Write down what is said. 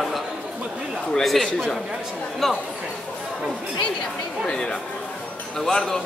Tu l'hai decisa? No. Prendila, prendila. Prendila. La guardo?